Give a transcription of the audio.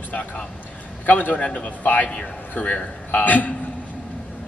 Coming to an end of a 5-year career.